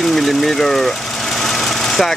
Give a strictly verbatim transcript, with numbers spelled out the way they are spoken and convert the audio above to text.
Millimeter sack.